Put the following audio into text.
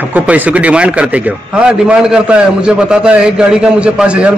आपको पैसों की डिमांड करते क्या? हाँ, डिमांड करता है। मुझे बताता है एक गाड़ी का मुझे 5,000।